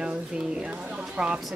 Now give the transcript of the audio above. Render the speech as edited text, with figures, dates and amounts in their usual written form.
The props.